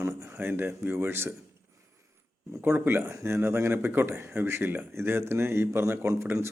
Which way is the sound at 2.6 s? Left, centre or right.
Right.